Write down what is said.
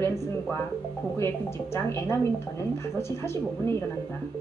랜슨과 보그의 편집장 애나 윈터는 5시 45분에 일어난다.